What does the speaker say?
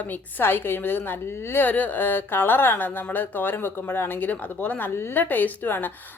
മിക്സായി കഴിയുമ്പോഴത്തേക്ക് നല്ലൊരു കളറാണ് നമ്മൾ തോരൻ വെക്കുമ്പോഴാണെങ്കിലും അതുപോലെ നല്ല ടേസ്റ്റുമാണ്.